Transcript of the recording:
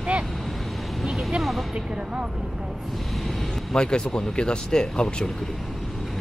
で、逃げて戻ってくるのを繰り返す。毎回そこを抜け出して歌舞伎町に来る。